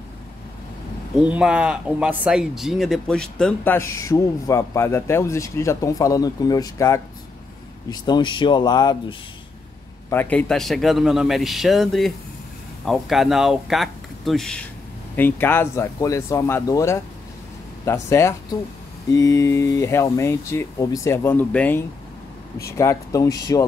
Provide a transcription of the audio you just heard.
Uma saidinha depois de tanta chuva, rapaz. Até os inscritos já estão falando que os meus cactos estão estiolados. Para quem está chegando, meu nome é Alexandre, ao canal Cactos em Casa, coleção amadora, tá certo? E realmente, observando bem, os cactos estão estiolados.